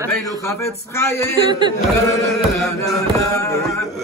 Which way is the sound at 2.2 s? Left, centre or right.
Centre.